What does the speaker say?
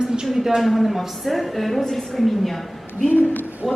Нічого ідеального нема. Все розріз каміння. Він.